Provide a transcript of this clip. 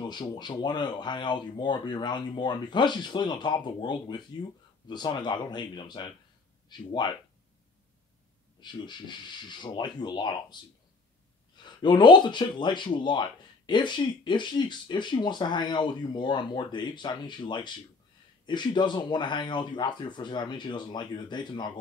She'll want to hang out with you more, be around you more. And because she's feeling on top of the world with you, the Son of God, don't hate me, you know what I'm saying? She what? She'll like you a lot, obviously. You'll know if a chick likes you a lot. If she wants to hang out with you more on more dates, that means she likes you. If she doesn't want to hang out with you after your first date, that means she doesn't like you. The date did not go.